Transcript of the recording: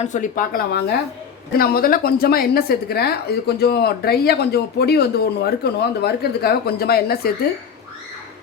சொல்லி பார்க்கலாம் வாங்க. நான் முதல்ல கொஞ்சமாக எண்ணெய் சேர்த்துக்கிறேன். இது கொஞ்சம் ட்ரையாக கொஞ்சம் பொடி வந்து ஒன்று வறுக்கணும். அந்த வறுக்கிறதுக்காக கொஞ்சமாக எண்ணெய் சேர்த்து.